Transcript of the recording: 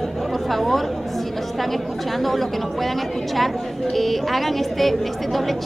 Por favor, si nos están escuchando o los que nos puedan escuchar, hagan este doble.